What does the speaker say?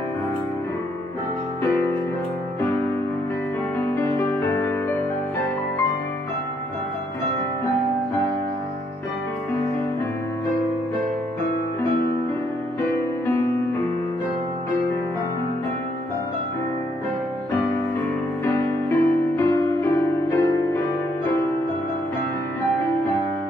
(no speech)